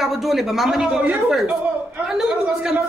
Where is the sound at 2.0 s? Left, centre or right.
Centre.